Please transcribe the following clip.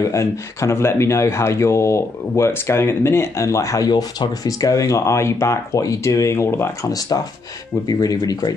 And kind of let me know how your work's going at the minute and like how your photography's going, like are you back, what are you doing, all of that kind of stuff would be really, really great.